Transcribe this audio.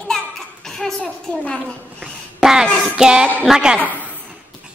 Bir dakika. Ha, şöyle tutayım ben de. Taş, kağıt, makas.